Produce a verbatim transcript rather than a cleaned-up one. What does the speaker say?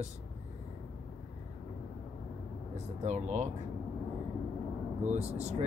Is the door lock. Goes straight.